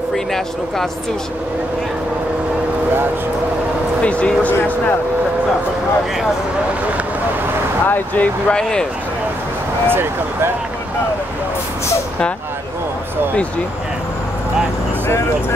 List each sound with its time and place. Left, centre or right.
0.1 s speech: centre
4.0 s speech: centre
7.8 s speech: left
8.5 s speech: centre
9.8 s speech: right